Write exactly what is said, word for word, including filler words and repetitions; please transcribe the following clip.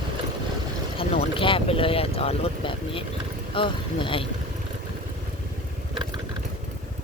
ถนนแคบไปเลยอะจอดรถแบบนี้ เออเหนื่อย